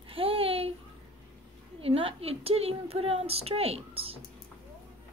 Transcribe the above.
Hey, you didn't even put it on straight.